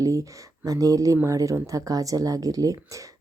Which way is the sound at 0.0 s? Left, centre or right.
Right.